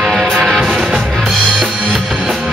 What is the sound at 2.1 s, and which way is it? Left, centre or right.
Music, centre.